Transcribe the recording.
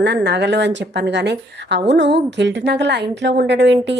నగలు అని చెప్పాను. కానీ అవును, గిల్ట్ నగలు ఆ ఇంట్లో ఉండడం ఏంటి?